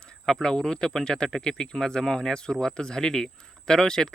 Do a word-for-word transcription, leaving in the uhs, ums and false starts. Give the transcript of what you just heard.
आपला उर्वरित पंच्याहत्तर टक्के पीक विमा जमा होण्यास सुरुवात झालेली आहे. तर शेतकरी.